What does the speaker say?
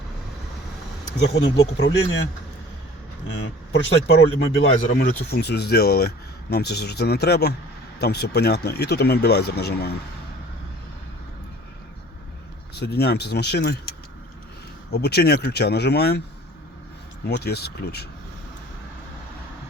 Заходим в блок управления. Прочитать пароль иммобилайзера, мы же цю функцію сделали. Нам це вже не треба. Там все понятно. І тут иммобилайзер нажимаем. Соединяемся с машиной. Обучение ключа нажимаем. Вот есть ключ.